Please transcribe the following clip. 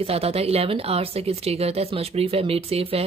साथ आता है। 11 आवर्स तक स्टे करता है, स्मच प्रूफ है, मेड सेफ है।